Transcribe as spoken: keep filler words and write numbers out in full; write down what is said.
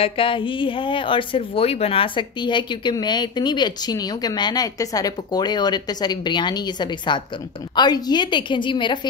का ही है और सिर्फ वो ही बना सकती है, क्योंकि मैं इतनी भी अच्छी नहीं हूँ कि मैं ना इतने सारे पकोड़े और इतने सारी बिरयानी ये सब एक साथ करूँ। और ये देखें जी, मेरा।